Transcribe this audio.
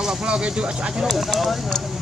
ផ្លោគេជួយអាចនោះ។